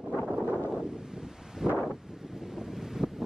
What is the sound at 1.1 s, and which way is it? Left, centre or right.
Wind, centre.